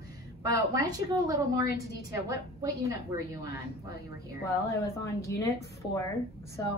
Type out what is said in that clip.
But why don't you go a little more into detail? What unit were you on while you were here? Well, I was on Unit 4, so